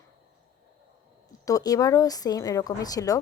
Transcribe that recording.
তো এবারও সেম এরকমই ছিল।